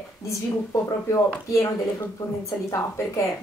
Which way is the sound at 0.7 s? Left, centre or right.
Left.